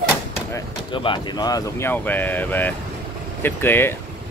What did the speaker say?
Đấy, cơ bản thì nó giống nhau về thiết kế.